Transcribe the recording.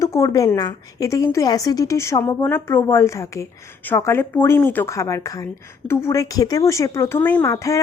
করবেন না, এতে কিন্তু অ্যাসিডিটির সম্ভাবনা প্রবল থাকে। সকালে পরিমিত খাবার খান। দুপুরে খেতে বসে প্রথমেই মাথায়।